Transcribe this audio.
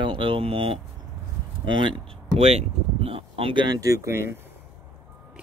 A little more orange. Wait, no, I'm gonna do green.